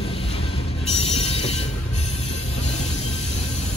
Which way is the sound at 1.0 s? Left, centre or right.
Centre.